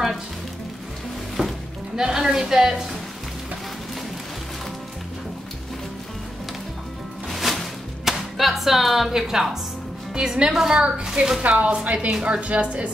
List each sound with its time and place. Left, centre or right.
2.0 s a woman's voice: centre
7.3 s music: centre
10.1 s a woman's voice: centre
11.4 s a woman's voice: right